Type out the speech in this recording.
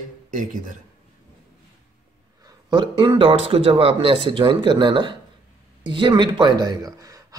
एक इधर। और इन डॉट्स को जब आपने ऐसे ज्वाइन करना है ना, ये मिड पॉइंट आएगा।